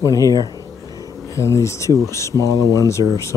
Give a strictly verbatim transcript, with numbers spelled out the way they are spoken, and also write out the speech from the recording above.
One here, and these two smaller ones are